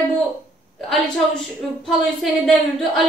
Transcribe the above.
Bu Ali Çavuş Pala Hüseyin'i devirdi. Ali